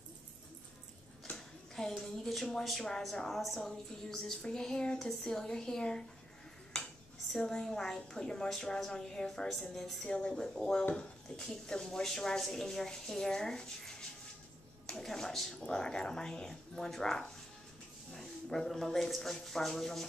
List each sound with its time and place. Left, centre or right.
1.3 s speech: centre
6.7 s dishes: centre
7.3 s speech: centre